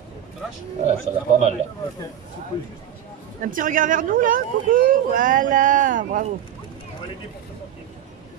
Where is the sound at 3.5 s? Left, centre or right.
Right.